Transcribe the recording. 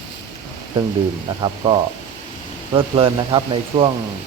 เครื่องดื่มนะครับ ก็ เพลิดเพลินนะครับในช่วง